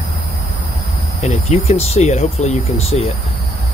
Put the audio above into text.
And if you can see it, hopefully you can see it.